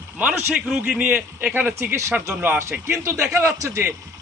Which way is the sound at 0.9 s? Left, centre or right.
Right.